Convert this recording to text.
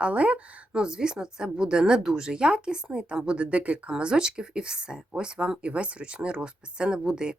Але, ну, звісно, це буде не дуже якісний, там буде декілька мазочків і все. Ось вам і весь ручний розпис. Це не буде.